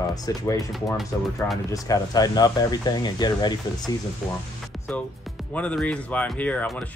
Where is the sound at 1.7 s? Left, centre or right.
Centre.